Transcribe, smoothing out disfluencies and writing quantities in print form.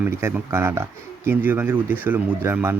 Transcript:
America এবং Canada. কেন্দ্রীয় ব্যাংকের উদ্দেশ্য হলো মুদ্রার মান।